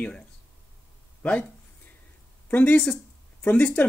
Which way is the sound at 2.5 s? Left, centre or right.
Centre.